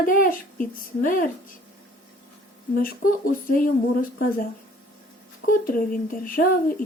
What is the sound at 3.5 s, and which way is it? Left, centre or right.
Speech, left.